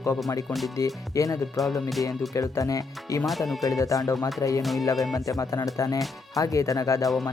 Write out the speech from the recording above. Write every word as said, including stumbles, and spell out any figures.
ಕೋಪ ಮಾಡಿಕೊಂಡಿದ್ದಿ, ಏನಾದರೂ ಪ್ರಾಬ್ಲಮ್ ಇದೆ ಎಂದು ಕೇಳುತ್ತಾನೆ. ಈ ಮಾತನ್ನು ಕೇಳಿದ ತಾಂಡವ್ ಮಾತ್ರ ಏನೂ ಇಲ್ಲವೆಂಬಂತೆ ಮಾತನಾಡುತ್ತಾನೆ. ಹಾಗೆಯೇ ತನಗಾದ ಅವಮಾನ.